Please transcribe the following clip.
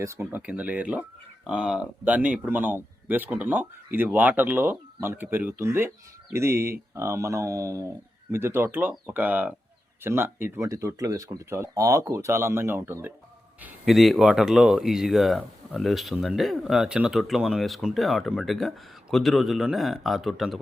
వేసుకుంటాం కింద లేయర్లో. దాన్ని ఇప్పుడు మనం వేసుకుంటున్నాం. ఇది వాటర్లో మనకి పెరుగుతుంది. ఇది మనం మిద్దె తోటలో ఒక చిన్న ఇటువంటి తొట్టులో వేసుకుంటే చాలు. ఆకు చాలా అందంగా ఉంటుంది. ఇది వాటర్లో ఈజీగా లేస్తుందండి. చిన్న తొట్టులో మనం వేసుకుంటే ఆటోమేటిక్గా కొద్ది రోజుల్లోనే ఆ తొట్టు అంతా.